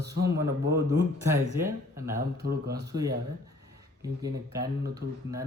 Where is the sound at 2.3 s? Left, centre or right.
Right.